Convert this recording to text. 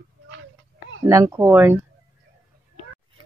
Ng corn.